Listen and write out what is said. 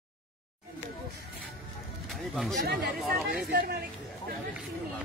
Dari sana, Mister Malik.